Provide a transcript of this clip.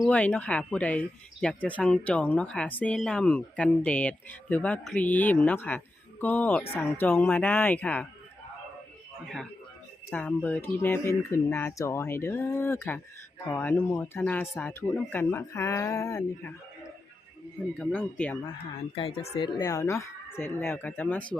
ด้วยเนาะค่ะ ผู้ใดอยากจะสั่งจองเนาะค่ะ เซรั่มกันแดด หรือว่าครีมเนาะค่ะ ก็สั่งจองมาได้ค่ะ นี่ค่ะ ตามเบอร์ที่แม่เพ็ญขึ้นหน้าจอให้เด้อค่ะ ขออนุโมทนาสาธุนำกันมาค่ะ นี่ค่ะ เพิ่นกำลังเตรียมอาหารใกล้จะเสร็จแล้วเนาะ เสร็จแล้วก็จะมาสวด